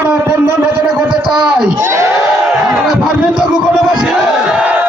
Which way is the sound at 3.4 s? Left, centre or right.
Centre.